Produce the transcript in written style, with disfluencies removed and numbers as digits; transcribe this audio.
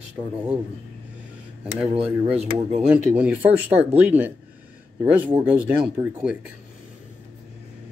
Start all over. And never let your reservoir go empty. When you first start bleeding it, the reservoir goes down pretty quick.